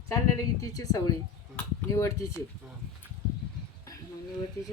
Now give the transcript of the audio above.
चाललेले की तिचे सवळे निवडतीचे. मग निवडतीचे.